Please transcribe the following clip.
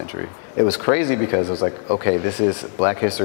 Century. It was crazy because it was like, okay, this is Black History.